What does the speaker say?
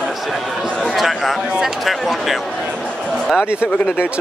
We'll take that. Take 1-0. How do you think we're going to do